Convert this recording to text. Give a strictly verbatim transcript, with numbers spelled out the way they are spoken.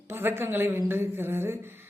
பதக்கங்களை வென்றிருக்கிறாரு.